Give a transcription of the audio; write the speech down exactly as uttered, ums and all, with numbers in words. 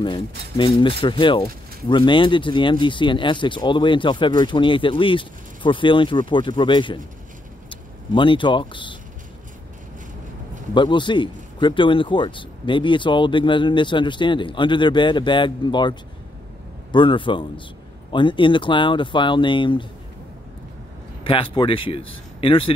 Named Mister Hill, remanded to the M D C in Essex all the way until February twenty-eighth at least for failing to report to probation. Money talks. But we'll see. Crypto in the courts. Maybe it's all a big misunderstanding. Under their bed, a bag marked burner phones. On, in the cloud, a file named Passport Issues. Inner City.